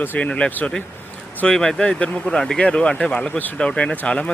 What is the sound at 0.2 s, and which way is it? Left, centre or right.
Speech, left.